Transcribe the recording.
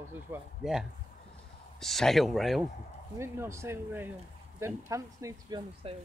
As well. Yeah. Sail rail. There ain't no sail rail. Them pants need to be on the sail.